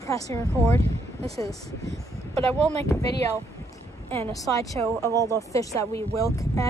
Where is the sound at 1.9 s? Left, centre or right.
Right.